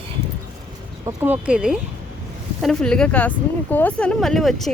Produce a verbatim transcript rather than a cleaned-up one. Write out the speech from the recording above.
ఒక్క మొక్క ఇది, కానీ ఫుల్గా కాసింది. నేను కోసాను, మళ్ళీ వచ్చి.